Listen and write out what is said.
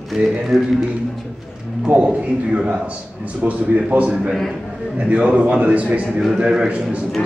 The energy being called into your house. It's supposed to be the positive energy. And the other one that is facing the other direction is supposed